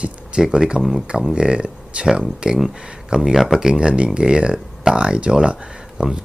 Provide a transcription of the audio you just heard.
即係嗰啲咁嘅場景。咁而家畢竟係年紀啊大咗啦，咁。